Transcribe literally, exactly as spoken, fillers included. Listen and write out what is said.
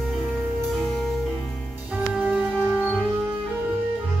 (no speech)